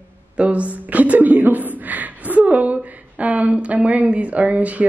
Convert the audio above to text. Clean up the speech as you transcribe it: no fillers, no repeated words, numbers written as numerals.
those kitten heels. So I'm wearing these orange heels.